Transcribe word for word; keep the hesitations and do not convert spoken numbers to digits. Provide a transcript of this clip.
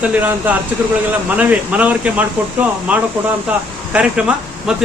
ಅಲ್ಲಿರೋಂಥ ಅರ್ಚಕರುಗಳಿಗೆಲ್ಲ ಮನವಿ ಮನವರಿಕೆ ಮಾಡಿಕೊಟ್ಟು ಮಾಡಿಕೊಡುವಂಥ ಕಾರ್ಯಕ್ರಮ ಮತ್ತು.